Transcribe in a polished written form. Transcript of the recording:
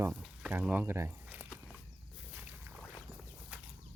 น้องกลางน้องก็ได้